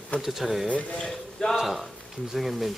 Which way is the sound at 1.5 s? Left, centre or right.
Centre.